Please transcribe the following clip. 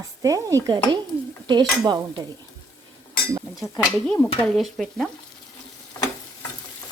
వస్తే ఈ curry taste బాగుంటుంది. మంచిగా కడిగి ముక్కలు చేసి పెట్టినాం.